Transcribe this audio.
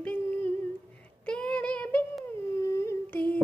बिन, तेरे बिन।